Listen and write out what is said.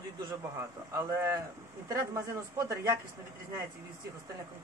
Дуже багато, але інтернет-магазин "Господар" якісно відрізняється від всіх остальних.